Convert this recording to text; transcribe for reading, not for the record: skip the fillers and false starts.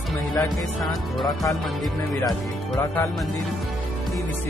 महिला के साथ घोड़ाखाल मंदिर में विराजे। घोड़ाखाल मंदिर की विशेष।